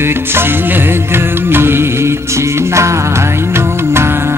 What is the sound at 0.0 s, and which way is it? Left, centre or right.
Music, right.